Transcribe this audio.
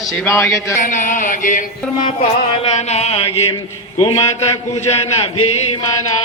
ಶಿವಾಯ ಜನಾಗಿ ಧರ್ಮಪಾಲನಾಗಿ ಕುಮತ ಕುಜನ ಭೀಮನ.